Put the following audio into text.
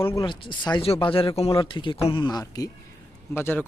ফলগুলোর সাইজও বাজারের কমলার থেকে কম না আর কি। বাজারে।